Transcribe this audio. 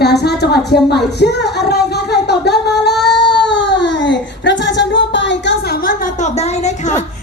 กาชาดจังหวัดเชียงใหม่ชื่ออะไรคะใครตอบได้มาเลย ประชาชนทั่วไปก็สามารถมาตอบได้นะคะ